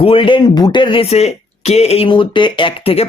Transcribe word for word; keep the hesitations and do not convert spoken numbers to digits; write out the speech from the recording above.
Golden বুটের রেসে কে এই মুহূর্তে এক থেকে।